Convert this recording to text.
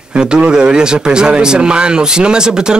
Mira, tú lo que deberías es pensar No, pues, en... hermano, si no me vas a prestar.